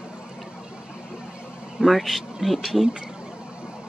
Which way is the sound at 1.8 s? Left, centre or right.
Centre.